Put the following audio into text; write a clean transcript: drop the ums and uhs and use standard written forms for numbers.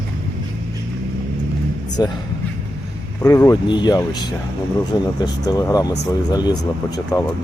Це природні явища. Ну, дружина теж в телеграми свої залізла, почитала.